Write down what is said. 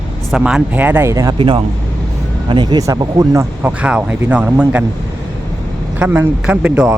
สมานแผลได้นะครับ พี่น้อง อันนี้คือสรรพคุณเนาะคร่าวๆให้พี่น้องนำเมืองกัน คันเป็นดอก